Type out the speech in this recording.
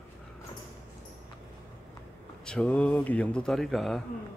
저기 영도다리가.